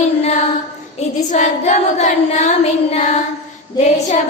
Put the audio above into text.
మిన్న, ఇది స్వర్గము కన్నా మిన్న. దేశ.